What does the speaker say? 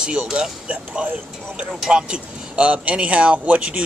Sealed up. That probably a little bit of a problem too. Anyhow, what you do.